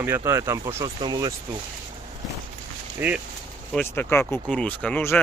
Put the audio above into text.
Пам'ятаю, там по шостому листу. І ось така кукурузка. Ну, вже.